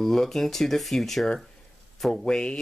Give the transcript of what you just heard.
Looking to the future for ways.